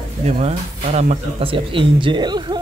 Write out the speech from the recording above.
Di ba? Para makita si Angel.